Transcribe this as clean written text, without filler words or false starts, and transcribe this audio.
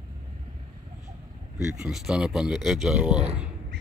Peeps, and stand up on the edge of the wall.